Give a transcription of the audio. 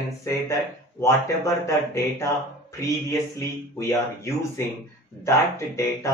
Say that whatever the data previously we are using, that data